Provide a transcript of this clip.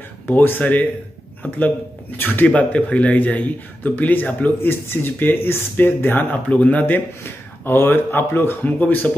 बहुत सारे मतलब झूठी बातें फैलाई जाएगी। तो प्लीज़ आप लोग इस चीज़ पे, इस पे ध्यान आप लोग ना दें और आप लोग हमको भी सपोर्ट।